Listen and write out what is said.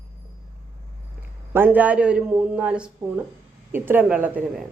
പഞ്ചാര ഒരു 3-4 സ്പൂണ് ഇത്രയും വെള്ളത്തിന് വേണം.